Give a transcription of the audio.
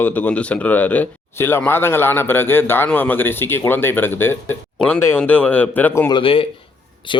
வந்து சென்றாரு. சில மாதங்கள் ஆன பிறகு தான்வ மகரிஷிக்கு குழந்தை பிறகுது. குழந்தை வந்து பிறக்கும் பொழுது.